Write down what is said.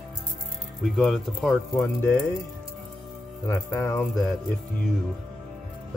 We got at the park one day, and I found that if you